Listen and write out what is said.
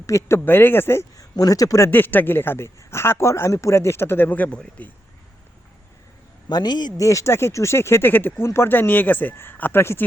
পেট তো বেড়ে গেছে, মনে হচ্ছে পুরো দেশটা গিলে খাবে। হা কর, আমি পুরো দেশটা তোদের মুখে ভরে দিই। মানে দেশটাকে চুষে খেতে খেতে কোন পর্যায়ে নিয়ে গেছে আপনার কি?